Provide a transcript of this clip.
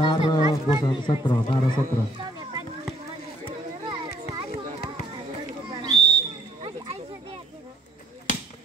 12 बोसम 17, 12-17।